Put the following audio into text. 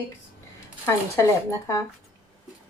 หั่นแฉลบนะคะ